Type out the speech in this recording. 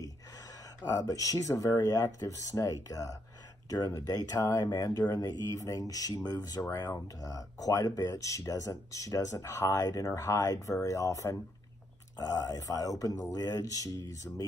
But she's a very active snake. During the daytime and during the evening, she moves around quite a bit. She doesn't hide in her hide very often. If I open the lid, she's immediately